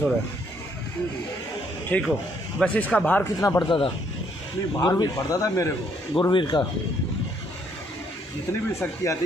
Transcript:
हो रहा है? ठीक हो। वैसे इसका भार कितना पड़ता था? नहीं, भार नहीं पड़ता था मेरे को। गुरवीर का जितनी भी शक्ति आती।